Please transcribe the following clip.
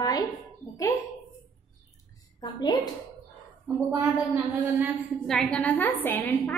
5। Okay, complete. हमको कहाँ तक नंबर करना, राइट करना था? 7 5।